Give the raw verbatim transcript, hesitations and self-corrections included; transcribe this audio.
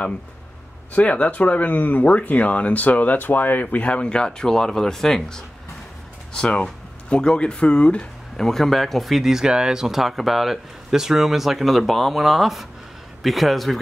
Um, so yeah, that's what I've been working on, and so that's why we haven't got to a lot of other things. So we'll go get food, and we'll come back, we'll feed these guys, we'll talk about it. This room is like another bomb went off because we've